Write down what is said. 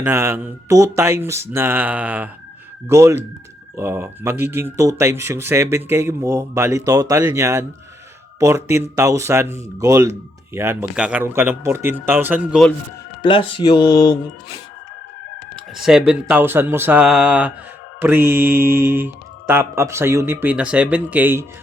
Ng 2 times na gold. Oh, magiging 2 times yung 7K mo. Bali total niyan, 14,000 gold. Yan, magkakaroon ka ng 14,000 gold plus yung 7,000 mo sa pre top up sa Unipay na 7K.